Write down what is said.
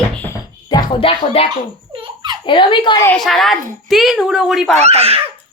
দেখো দেখো দেখো, এরমই করে সারা দিন হুড়োহুড়ি পাড়াপাড়ি।